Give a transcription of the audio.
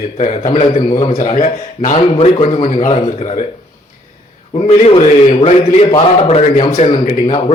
தமிழகத்தின் முதலமைச்சராக 4 முறை கொஞ்சம் கொஞ்சம் காலம் இருந்திருக்கிறாரு. உண்மையிலேயே ஒரு உலகத்திலேயே பாராட்டப்பட வேண்டிய அம்சம் என்னன்னு கேட்டீங்கன்னா,